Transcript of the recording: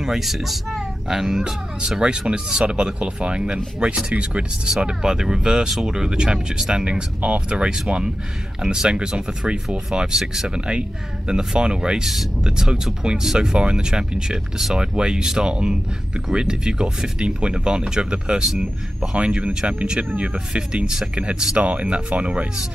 Races, and so race one is decided by the qualifying, then race two's grid is decided by the reverse order of the championship standings after race one, and the same goes on for 3, 4, 5, 6, 7, 8. Then the final race, the total points so far in the championship decide where you start on the grid. If you've got a 15-point advantage over the person behind you in the championship, then you have a 15-second head start in that final race.